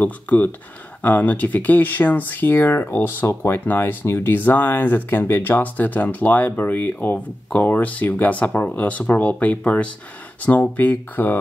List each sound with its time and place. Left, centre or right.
0.0 s speech: left